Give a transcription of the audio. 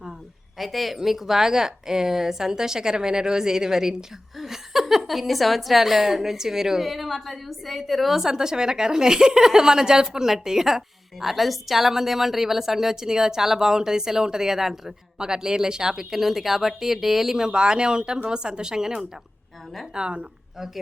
అయితే మీకు బాగా సంతోషకరమైన రోజు ఏది మరి ఇంట్లో ఇన్ని సంవత్సరాల నుంచి మీరు? మేడం, అట్లా చూస్తే అయితే రోజు సంతోషమైన కారణమే మనం జరుపుకున్నట్టు. ఇక అట్లా చూస్తే చాలా మంది ఏమంటారు, ఇవాళ సండే వచ్చింది కదా, చాలా బాగుంటుంది, సెలవు ఉంటుంది కదా అంటారు. మాకు అట్లా ఏం లేదు, షాప్ ఇక్కడనే ఉంది కాబట్టి డైలీ మేము బాగానే ఉంటాం, రోజు సంతోషంగానే ఉంటాం. అవునా? అవును. ఓకే.